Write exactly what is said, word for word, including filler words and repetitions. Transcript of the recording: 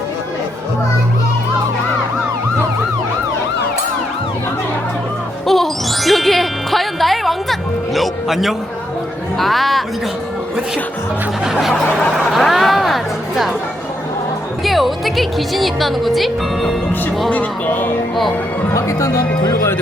어, 여기에 과연 나의 왕자. 안녕. 아, 어디가? 어디가? 아, 진짜. 이게 어떻게 귀신이 있다는 거지? 혹시 모르니까 어. 마케탄도 한번 돌려봐야 돼.